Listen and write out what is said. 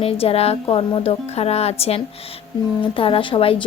যারা কর্মদক্ষারা আছেন তারা সবাই।